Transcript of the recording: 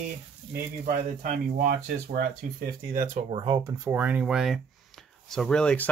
Maybe by the time you watch this, we're at 250. That's what we're hoping for anyway. So really excited.